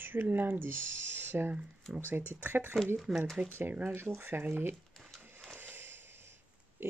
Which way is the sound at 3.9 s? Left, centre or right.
Right.